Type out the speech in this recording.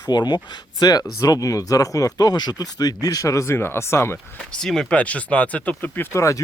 Форму. Це зроблено за рахунок того, що тут стоїть більша резина, а саме 7,5 16, тобто 1,5.